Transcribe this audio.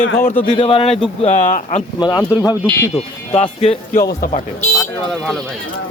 খবর তো দিতে পারে নাই, মানে আন্তরিকভাবে দুঃখিত। তো আজকে কি অবস্থা পাটের? পাটের বাজার ভালো ভাই।